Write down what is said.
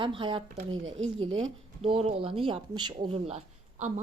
Hem hayatlarıyla ilgili doğru olanı yapmış olurlar. Ama